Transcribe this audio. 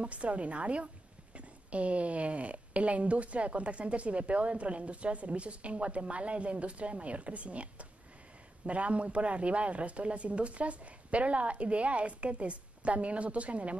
Extraordinario. En la industria de contact centers y BPO dentro de la industria de servicios en Guatemala es la industria de mayor crecimiento, ¿verdad? Muy por arriba del resto de las industrias, pero la idea es que también nosotros generemos